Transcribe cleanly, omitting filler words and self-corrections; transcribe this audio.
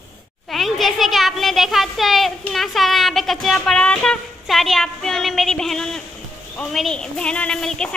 Friends, जैसे कि आपने देखा था इतना सारा यहाँ पे कचरा पड़ा हुआ था, सारी आप ने मेरी बहनों ने और मेरी बहनों ने मिलकर।